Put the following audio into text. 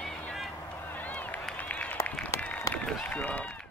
Nice job.